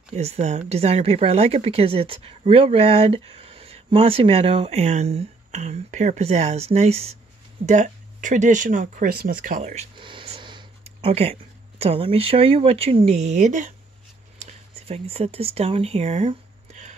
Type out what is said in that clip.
Is the designer paper. I like it because it's real red, Mossy Meadow, and Pear Pizzazz. Nice traditional Christmas colors. Okay, so let me show you what you need. Let's see if I can set this down here.